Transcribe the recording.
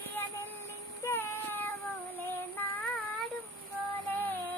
നെല്ലിന്റെ പോലെ നാടും പോലെ.